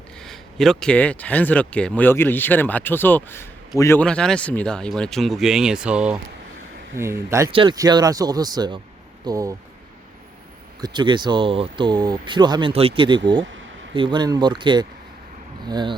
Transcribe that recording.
이렇게 자연스럽게 뭐 여기를 이 시간에 맞춰서 오려고는 하지 않았습니다. 이번에 중국 여행에서 날짜를 기약을 할 수가 없었어요. 또 그쪽에서 또 필요하면 더 있게 되고, 이번에는 뭐 이렇게.